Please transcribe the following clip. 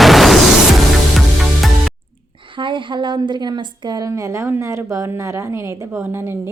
Hi hello అందరికీ నమస్కారం. ఎలా ఉన్నారు? బాగున్నారా? నేనైతే బాగున్నానండి.